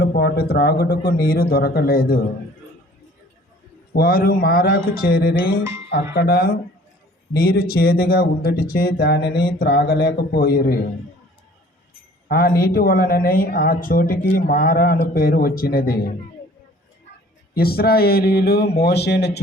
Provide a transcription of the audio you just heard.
పాటు త్రాగుటకు నీరు దొరకలేదు. వారు మారాకు చేరిరి. అక్కడ నీరు చేదుగా ఉండుటచే దానిని త్రాగలేకపోయిరి. ఆ నీటి వలననే ఆ చోటికి మారా అను పేరు వచ్చినది. ఇశ్రాయేలీయులు మోషేను.